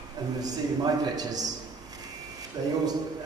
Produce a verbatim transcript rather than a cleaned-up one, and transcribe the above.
And you see my pictures, they all.